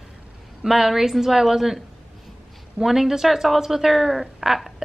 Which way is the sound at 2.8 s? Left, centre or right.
Centre.